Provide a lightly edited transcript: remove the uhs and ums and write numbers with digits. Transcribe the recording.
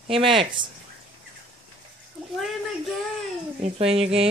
Hey, Max. I'm playing a game. You playing your game?